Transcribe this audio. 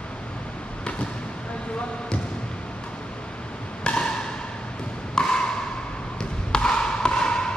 91.